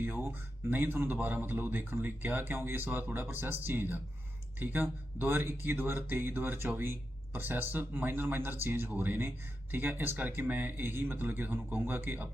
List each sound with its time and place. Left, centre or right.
0.0 s a man's voice: right